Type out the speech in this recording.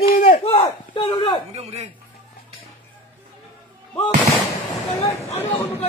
Mude, mude.